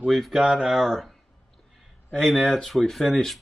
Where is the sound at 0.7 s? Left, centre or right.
Centre.